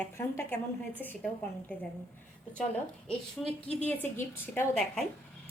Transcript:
অ্যাপ্রনটা কেমন হয়েছে সেটাও কমেন্টে জানিও। তো চলো এর সঙ্গে কি দিয়েছে গিফট সেটাও দেখাই।